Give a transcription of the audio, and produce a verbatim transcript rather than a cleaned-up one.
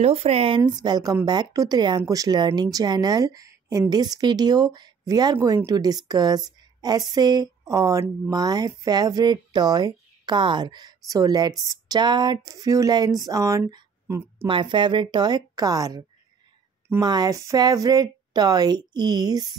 Hello friends, welcome back to Triankush Learning Channel. In this video, we are going to discuss essay on my favorite toy car. So let's start few lines on my favorite toy car. My favorite toy is.